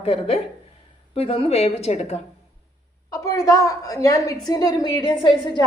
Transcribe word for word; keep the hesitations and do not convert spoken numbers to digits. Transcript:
മറക്കരുത്. അപ്പോൾ ഇതൊന്ന് വേവിച്ചെടുക്കാം. അപ്പോൾ ഇതാ ഞാൻ മിക്സീന്റെ ഒരു മീഡിയം സൈസ്.